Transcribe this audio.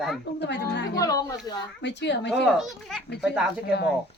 ลุงทำไมทำหน้าอย่างนั้น ไม่กลัวลงเหรอเสือ ไม่เชื่อไม่เชื่อไม่เชื่อ ไปตามที่แกบอก